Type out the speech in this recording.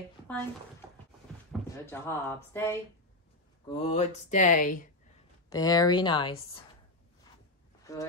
Fine. Good job. Stay. Good stay. Very nice. Good.